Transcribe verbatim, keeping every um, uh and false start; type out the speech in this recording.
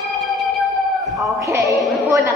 Okay, po.